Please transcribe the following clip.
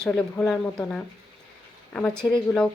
আসলে ভোলার মতো না। আমার ছেলেগুলাও।